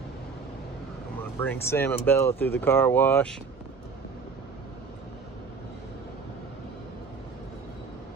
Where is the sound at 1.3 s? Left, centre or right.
Centre.